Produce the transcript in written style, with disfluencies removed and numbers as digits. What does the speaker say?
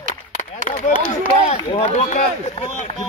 Essa foi por quatro. Porra, boca.